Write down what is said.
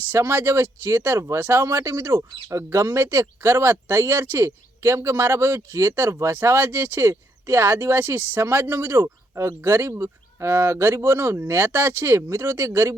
સમાજ હવે ચૈતર વસાવા માટે મિત્રો ગમે તે કરવા તૈયાર છે. કેમ કે મારા ભાઈઓ, ચૈતર વસાવા જે છે તે આદિવાસી સમાજનો મિત્રો ગરીબોનો નેતા છે. મિત્રો, તે ગરીબ.